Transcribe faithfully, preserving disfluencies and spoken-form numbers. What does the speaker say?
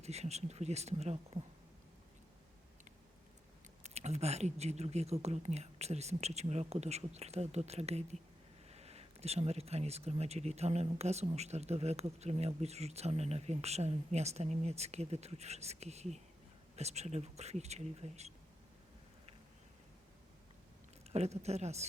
tysiące dwudziestym roku w Bari, gdzie drugiego grudnia w tysiąc dziewięćset czterdziestym trzecim roku doszło do, do tragedii, gdyż Amerykanie zgromadzili tonę gazu musztardowego, który miał być rzucony na większe miasta niemieckie, wytruć wszystkich i bez przelewu krwi chcieli wejść. Ale to teraz.